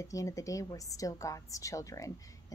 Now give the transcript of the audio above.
At the end of the day, we're still God's children.